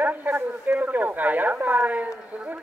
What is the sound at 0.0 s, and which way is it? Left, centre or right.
A man's voice, right.